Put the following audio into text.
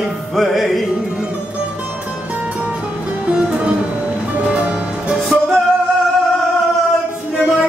Vem. Saudades, minha mãe.